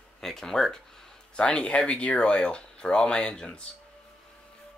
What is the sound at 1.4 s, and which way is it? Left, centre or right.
Speech, left.